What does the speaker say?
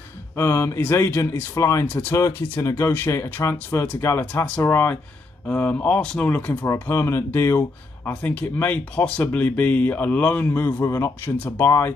His agent is flying to Turkey to negotiate a transfer to Galatasaray. Arsenal looking for a permanent deal. I think it may possibly be a loan move with an option to buy.